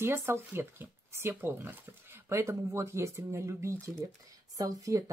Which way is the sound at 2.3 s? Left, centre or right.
Right.